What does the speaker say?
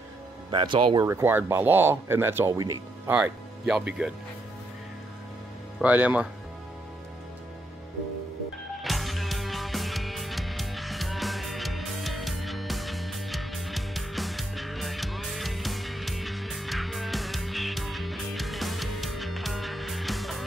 That's all we're required by law, and that's all we need. All right, y'all be good. Right, Emma?